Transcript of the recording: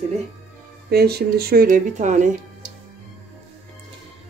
Ben şimdi şöyle bir tane.